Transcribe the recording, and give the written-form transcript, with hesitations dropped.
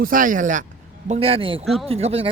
ผู้ชายหั่นแหละเบิ่งแน่นี่คู่จิ้นเขาเป็นจังได